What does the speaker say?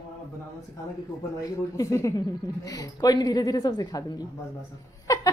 बनाना सिखाना क्योंकि ऊपर बनवाएगी रोज मुझसे। कोई नहीं, धीरे धीरे सब सिखा दूंगी। बस बस।